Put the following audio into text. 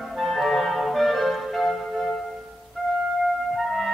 (no speech)